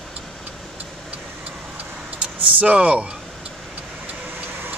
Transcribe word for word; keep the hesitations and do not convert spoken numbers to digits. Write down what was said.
So.